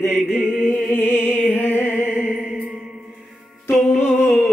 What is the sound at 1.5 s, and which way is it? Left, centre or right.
Music, left.